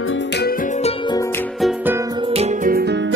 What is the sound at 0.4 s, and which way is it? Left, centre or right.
Music, centre.